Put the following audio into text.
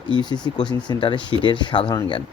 UCC coaching সেন্টারের শিটের সাধারণ জ্ঞান।